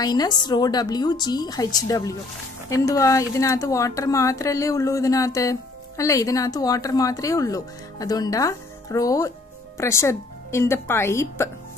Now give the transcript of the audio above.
Minus rho W G H W. എന്തുവാ? ഇതിനകത്ത് water മാത്രമല്ലേ ഉള്ളൂ ഇതിനകത്ത്, അല്ലേ? ഇതിനകത്ത് വാട്ടർ മാത്രമേ ഉള്ളൂ. അതുകൊണ്ടാ rho pressure in the pipe.